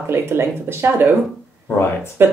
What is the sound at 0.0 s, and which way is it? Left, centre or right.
Speech, right.